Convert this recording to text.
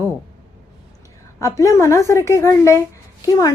आपल्या मनासारखे घडले की.